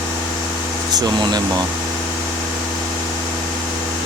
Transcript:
В цьому нема.